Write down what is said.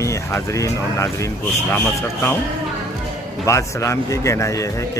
हाज़रीन और नाज़रीन को सलामत करता हूँ। बात सलाम के कहना यह है कि।